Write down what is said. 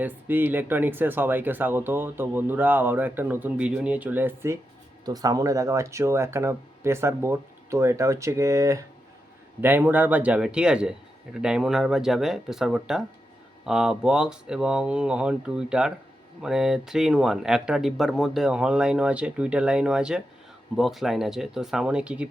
SP ইলেকট্রনিক্সে সবাইকে স্বাগত। তো বন্ধুরা, আবারও একটা নতুন ভিডিও নিয়ে চলে এসেছি। তো সামনে দেখা পাচ্ছ একখানা প্রেসার বোর্ড। তো এটা হচ্ছে গিয়ে ডায়মন্ড হারবার যাবে, ঠিক আছে? এটা ডায়মন্ড হারবার যাবে প্রেসার বোর্ডটা। বক্স এবং হর্ন টুইটার, মানে 3 in 1, একটা ডিব্বার মধ্যে হর্ন লাইনও আছে, টুইটার লাইনও আছে, বক্স লাইন আছে। তো সামনে কী কী